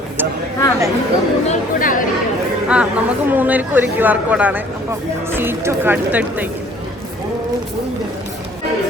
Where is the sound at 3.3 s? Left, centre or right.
Centre.